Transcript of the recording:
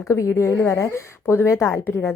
വീഡിയോയിൽ വരെ പൊതുവേ താല്പര്യമില്ല.